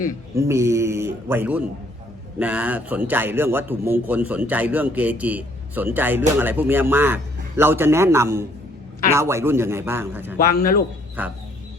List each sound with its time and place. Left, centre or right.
0.3 s a man's voice: centre
10.3 s a man's voice: left
11.2 s music: centre